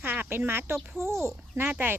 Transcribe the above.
ค่ะ เป็นหมาตัวผู้ น่าจะ